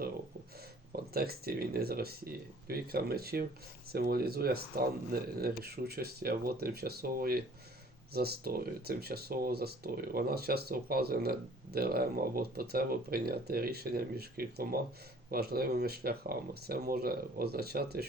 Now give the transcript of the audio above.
Року в контексті війни з Росією. Двійка мечів символізує стан нерішучості або тимчасового застою. Вона часто вказує на дилему або потребу прийняти рішення між кількома важливими шляхами. Це може означати,